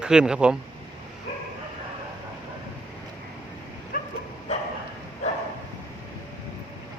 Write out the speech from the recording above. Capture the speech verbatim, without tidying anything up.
คืนครับผม